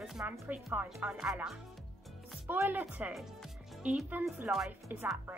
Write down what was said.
Does Manpreet find on Ella? Spoiler 2. Ethan's life is at risk.